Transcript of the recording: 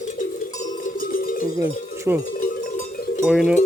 Bugün şu koyunu.